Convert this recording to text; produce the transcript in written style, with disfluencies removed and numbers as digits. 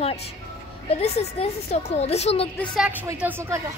Much. But this is so cool. This actually does look like a